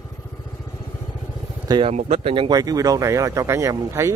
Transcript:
Thì mục đích là Nhân quay cái video này là cho cả nhà mình thấy.